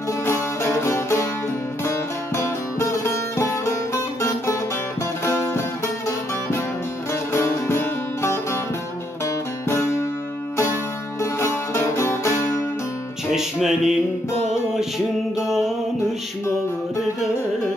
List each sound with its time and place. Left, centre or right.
0.2 s music: left
7.3 s music: left
11.1 s music: left
13.3 s music: centre